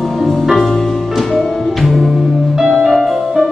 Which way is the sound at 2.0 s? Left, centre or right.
Centre.